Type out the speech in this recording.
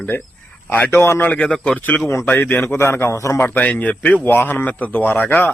Auto అన్న వాళ్ళకి ఏదో ఖర్చులకు ఉంటాయి, దేనికో దానికి అవసరం పడతాయని చెప్పి వాహన మిత్ర ద్వారాగా.